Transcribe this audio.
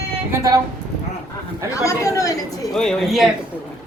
এখানে দাঁড়াও। আমার জন্য এনেছে। ইয়ে।